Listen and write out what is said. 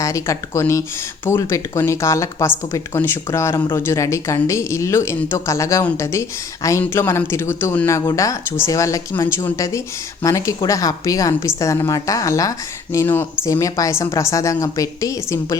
శారీ కట్టుకొని, పూలు పెట్టుకొని, కాళ్ళకు పసుపు పెట్టుకొని శుక్రవారం రోజు రెడీ కండి. ఇల్లు ఎంతో కలగా ఉంటుంది. ఆ ఇంట్లో మనం తిరుగుతూ ఉన్నా కూడా చూసే వాళ్ళకి మంచిగా ఉంటుంది, మనకి కూడా హ్యాపీగా అనిపిస్తుంది అన్నమాట. అలా నేను సేమియా పాయసం ప్రసాదంగా పెట్టి సింపుల్.